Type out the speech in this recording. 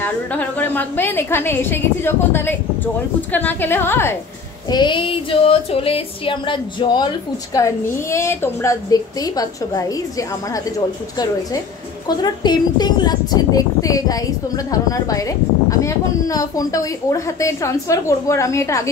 আলুটা ভালো করে মাখবেন। এখানে এসে গেছি যখন, তাহলে জল ফুচকা না খেলে হয়? এই যে চলে এসেছি আমরা জল ফুচকা নিয়ে। তোমরা দেখতেই পাচ্ছ গাইস যে আমার হাতে জল ফুচকা রয়েছে। কতটা টেম্পটিং লাগছে দেখতে গাইস, তোমরা ধারণার বাইরে। আমি এখন ফোনটা ওই ওর হাতে ট্রান্সফার করবো, আর আমি এটা আগে।